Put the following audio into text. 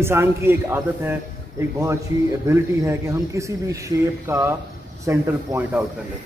इंसान की एक आदत है, एक बहुत अच्छी एबिलिटी है कि हम किसी भी शेप का centre point out कर लेते हैं।